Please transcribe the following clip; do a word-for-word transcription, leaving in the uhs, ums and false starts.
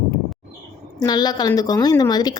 நல்லா கலந்துக்கோங்க. இந்த மாதிரி.